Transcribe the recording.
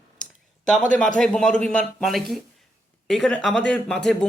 তা আমাদের মাথায় বোমারু বিমান মানে কি? এখানে আমাদের মাথায়।